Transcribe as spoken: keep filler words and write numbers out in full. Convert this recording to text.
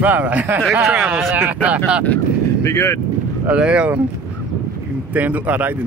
Bye. Safe travels. Be good. Valeu. Entendo Arai de.